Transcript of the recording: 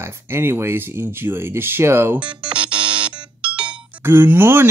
Anyways, enjoy the show. Good morning.